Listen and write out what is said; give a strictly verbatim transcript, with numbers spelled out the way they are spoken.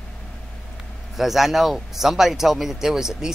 'Cause I know somebody told me that there was at least